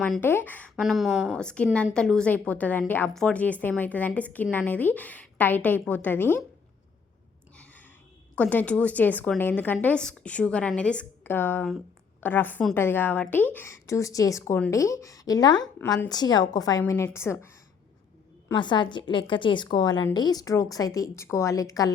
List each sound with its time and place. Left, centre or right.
0.0 s a woman's voice: centre
7.5 s sigh: centre
8.4 s a woman's voice: centre